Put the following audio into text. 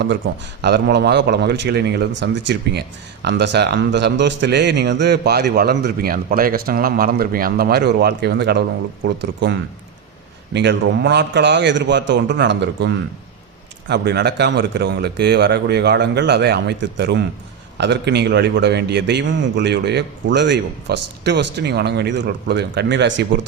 நடந்திருக்கும். அதன் மூலமாக பல மகிழ்ச்சிகளை நீங்கள் வந்து சந்திச்சிருப்பீங்க. அந்த சந்தோஷத்திலே நீங்கள் வந்து பாதி வளர்ந்துருப்பீங்க. அந்த பழைய கஷ்டங்கள்லாம் மறந்துருப்பீங்க. அந்த மாதிரி ஒரு வாழ்க்கை வந்து கடவுள் உங்களுக்கு கொடுத்துருக்கும். நீங்கள் ரொம்ப நாட்களாக எதிர்பார்த்த ஒன்று நடந்திருக்கும். அப்படி நடக்காமல் இருக்கிறவங்களுக்கு வரக்கூடிய காலங்கள் அதை அமைத்து தரும். அதற்கு நீங்கள் வழிபட வேண்டிய தெய்வம் உங்களுடைய குலதெய்வம். ஃபஸ்ட்டு நீங்கள் வணங்க வேண்டியது உங்களோட குலதெய்வம். கன்னிராசியை பொறுத்த.